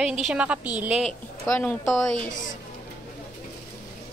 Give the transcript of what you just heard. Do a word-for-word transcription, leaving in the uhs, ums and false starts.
Hindi siya makapili kung anong toys.